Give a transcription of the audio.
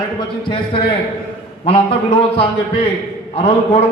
బయటకు వచ్చి చేస్తేనే మనంతా విలువ అని చెప్పి ఆ రోజు.